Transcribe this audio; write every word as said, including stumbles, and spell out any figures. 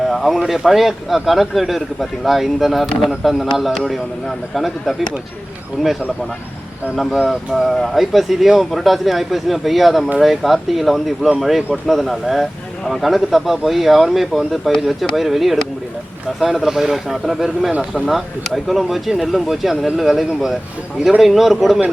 அவங்களுடைய பழைய க- கணக்கீடு இருக்குது பார்த்தீங்களா, இந்த நாளில் நட்டால் இந்த நாளில் அறுவடை வந்துன்னு அந்த கணக்கு தப்பி போச்சு. உண்மையை சொல்லப்போனால் நம்ம ஐப்பசிலையும் புரட்டாசிலையும் ஐப்பசிலையும் பெய்யாத மழை கார்த்திகையில் வந்து இவ்வளோ மழையை கொட்டினதுனால அவன் கணக்கு தப்பாக போய் யாருமே இப்போ வந்து பயிர் வச்ச பயிர் வெளியே எடுக்க முடியல. ரசாயனத்தில் பயிர் வச்சான் அத்தனை பேருக்குமே நஷ்டம்தான். வைக்கோலும் போச்சு, நெல்லும் போச்சு, அந்த நெல் விலைக்கும் போகுது. இதை விட இன்னொரு கொடுமை.